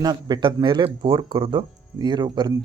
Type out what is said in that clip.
ಬೆಟ್ಟದ ಮೇಲೆ ಬೋರ್ ಕೊರೆದು ನೀರು.